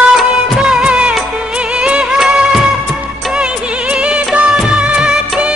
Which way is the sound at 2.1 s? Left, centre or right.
Centre.